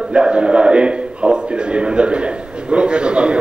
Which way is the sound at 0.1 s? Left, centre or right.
Right.